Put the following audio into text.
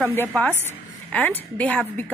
From their past, and they have become.